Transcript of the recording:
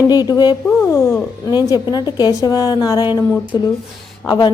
And ఇటువైపు నేను చెప్పినట్టు కేశవ నారాయణ మూర్తులు అవన్నీ.